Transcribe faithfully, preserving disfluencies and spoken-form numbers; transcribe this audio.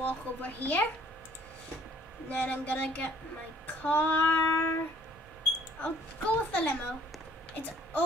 Walk over here. And then I'm gonna get my car. I'll go with the limo. It's